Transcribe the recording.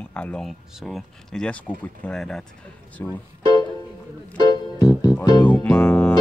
along. So you just cope with me like that. So Odoma.